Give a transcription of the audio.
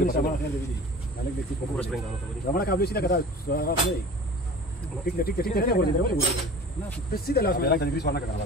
ټیک ده، ټیک ده، ټیک ده، نه غورځي، ولې غورځي؟ ته سیده لاس.